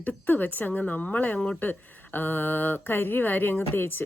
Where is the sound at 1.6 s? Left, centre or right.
Left.